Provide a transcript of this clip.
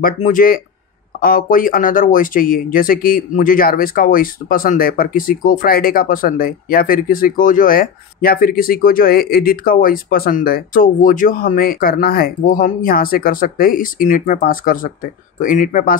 But मुझे कोई another voice चाहिए, जैसे कि मुझे जार्विस का वॉइस पसंद है पर किसी को फ्राइडे का पसंद है, या फिर किसी को जो है एडिथ का वॉइस पसंद है। तो वो जो हमें करना है वो हम यहाँ से कर सकते हैं, इस यूनिट में पास कर सकते हैं। तो यूनिट में पास।